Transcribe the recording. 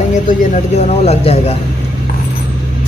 तो ये नट जो है ना वो लग जाएगा।